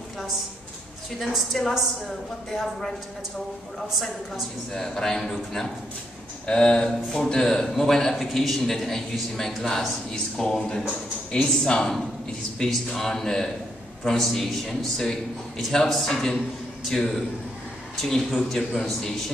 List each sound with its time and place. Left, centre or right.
1.3 s speech: centre
4.7 s speech: centre
6.4 s speech: centre